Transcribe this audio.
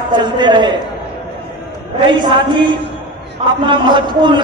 चलते रहे। कई साथी अपना महत्वपूर्ण।